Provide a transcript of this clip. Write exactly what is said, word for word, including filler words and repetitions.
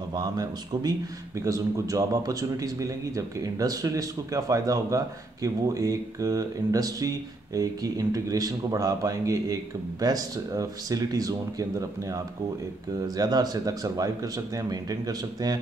अवाम है उसको भी, because उनको जॉब अपॉर्चुनिटीज़ मिलेंगी। जबकि इंडस्ट्रियलिस्ट को क्या फ़ायदा होगा कि वो एक इंडस्ट्री की इंटीग्रेशन को बढ़ा पाएंगे, एक best facility zone के अंदर अपने आप को एक ज़्यादा अरसे तक सर्वाइव कर सकते हैं, मेंटेन कर सकते हैं।